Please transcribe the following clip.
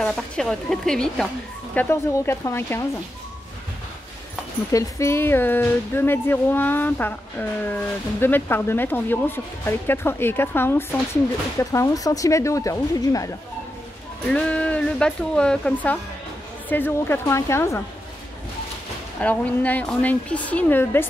Ça va partir très très vite. 14,95 €. Donc elle fait 2,01 m par donc 2 mètres par 2 mètres environ avec 4 et 91 cm de hauteur. Ouh, j'ai du mal. Le bateau comme ça, 16,95 €. Alors on a une piscine Best.